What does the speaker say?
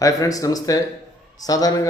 Hi friends, నమస్తే. సాధారణంగా